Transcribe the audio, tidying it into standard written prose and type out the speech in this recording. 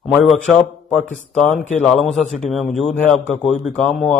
हमारी वर्कशॉप पाकिस्तान के लाला मूसा सिटी में मौजूद है। आपका कोई भी काम हो,